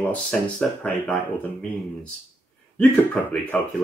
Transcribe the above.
Or sense their prey by other means. You could probably calculate.